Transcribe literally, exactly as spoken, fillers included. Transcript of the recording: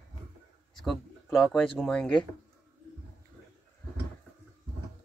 इसको क्लॉकवाइज घुमाएंगे।